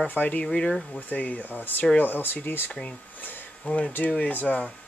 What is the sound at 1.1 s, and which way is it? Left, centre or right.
Speech, left.